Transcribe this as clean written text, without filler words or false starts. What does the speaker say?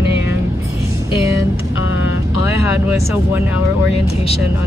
a.m. And all I had was a 1 hour orientation on